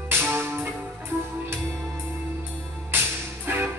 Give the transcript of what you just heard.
(no speech)